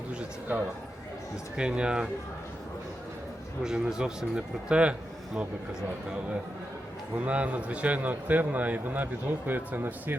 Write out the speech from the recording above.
Дуже цікава. Мисткиня, може, не зовсім не про те, мав би казати, але вона надзвичайно активна і вона відгукується на всі.